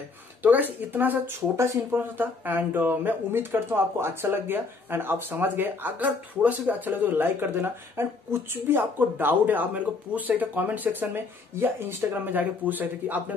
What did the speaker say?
तो गाइस इतना सा छोटा सा इन्फॉर्मेशन था एंड मैं उम्मीद करता हूँ आपको अच्छा लग गया एंड आप समझ गए। अगर थोड़ा सा भी अच्छा लगे तो लाइक कर देना एंड कुछ भी आपको डाउट है आप मेरे को पूछ सकते हैं कमेंट सेक्शन में या इंस्टाग्राम में जाके पूछ सकते हैं कि आपने।